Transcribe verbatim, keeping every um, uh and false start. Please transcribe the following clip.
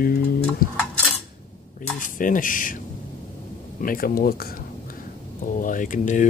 Refinish. Make them look like new.